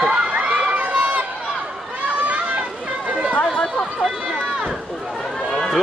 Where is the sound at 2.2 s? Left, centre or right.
Right.